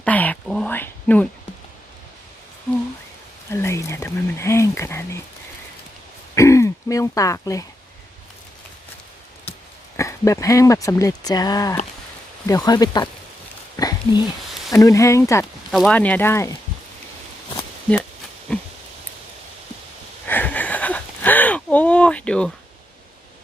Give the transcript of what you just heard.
แตก โอ้ยนู่น โอ้ยอะไรเนี่ยทำไมมันแห้งขนาดนี้ ไม่ต้องตากเลย แบบแห้งแบบสำเร็จจ้า เดี๋ยวค่อยไปตัด นี่อันนู้นแห้งจัด แต่ว่าอันเนี้ยได้ เนี่ย โอ้ยดู